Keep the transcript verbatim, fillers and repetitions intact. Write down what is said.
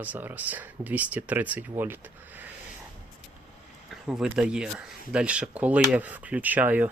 Зараз двісті тридцять вольт видає. Далі, коли я включаю.